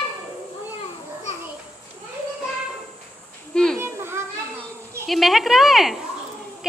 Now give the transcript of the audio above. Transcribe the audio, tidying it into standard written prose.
ये महक रहा है।